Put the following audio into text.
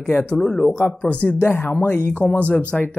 ඇතුළු ලෝක ප්‍රසිද්ධ හැම e-commerce website.